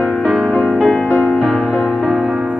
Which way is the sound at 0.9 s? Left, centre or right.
Left.